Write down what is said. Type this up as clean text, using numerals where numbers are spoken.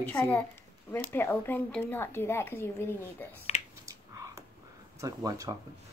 Try to rip it open. Do not do that because you really need this. It's like white chocolate.